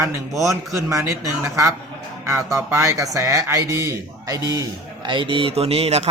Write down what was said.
1 โวลต์ขึ้นมานิดนึงนะครับต่อไปกระแส ID ID ID ตัวนี้นะค